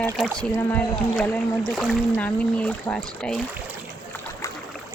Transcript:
একা ছিলাম আর এরকম জলের মধ্যে কোনোদিন নামিনি, এই ফার্স্ট টাইম।